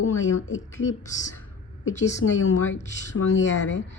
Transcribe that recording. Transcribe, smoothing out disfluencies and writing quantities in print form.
Ngayong eclipse, which is ngayong March mangyayari.